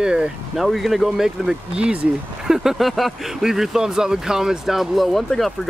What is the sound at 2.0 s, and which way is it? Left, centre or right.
Speech, centre.